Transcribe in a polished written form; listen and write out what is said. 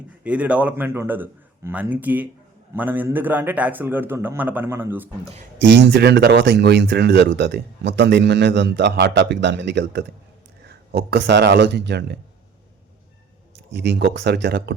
ఏది డెవలప్మెంట్ ఉండదు మనకి. మనం ఎందుకురా అంటే ట్యాక్సులు కడుతుంటాం, మన పని మనం చూసుకుంటాం. ఈ ఇన్సిడెంట్ తర్వాత ఇంకో ఇన్సిడెంట్ జరుగుతుంది. మొత్తం దీని మీద అంతా హాట్ టాపిక్ దాని మీదకి వెళ్తుంది. ఒక్కసారి ఆలోచించండి, ఇది ఇంకొకసారి జరగకుండా.